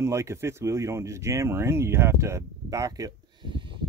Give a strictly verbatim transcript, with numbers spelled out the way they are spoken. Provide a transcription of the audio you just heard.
Like a fifth wheel, you don't just jam her in, you have to back it.